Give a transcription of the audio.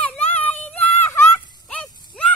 لا إله.